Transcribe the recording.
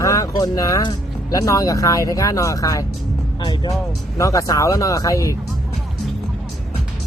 ห้าคนนะ แล้วนอนกับใครไทก้านอนกับใคร ไอดอล นอนกับสาวแล้วนอนกับใครอีก